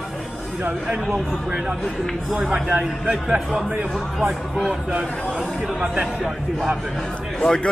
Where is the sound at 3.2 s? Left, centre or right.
Right.